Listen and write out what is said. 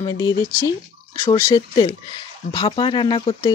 আমি দিয়ে দিচ্ছি সর্ষের তেল। ভাপা রান্না করতে।